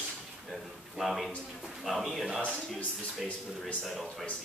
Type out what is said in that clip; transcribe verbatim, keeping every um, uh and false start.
And allow me, to, allow me and us to use the space for the recital twice a